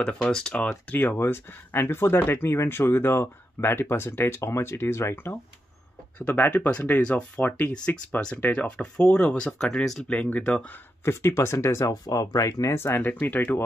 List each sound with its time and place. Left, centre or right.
0.0 s speech: centre
0.9 s speech: left; by 10.0 s centre
10.0 s speech: left
11.1 s speech: left
12.7 s speech: left